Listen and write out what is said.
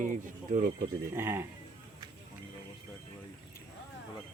দৌড় করতে। হ্যাঁ।